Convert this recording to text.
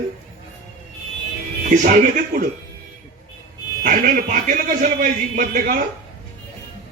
हे सांगत कुठं? अरे पातेलं कशाला पाहिजे मधल्या काळात?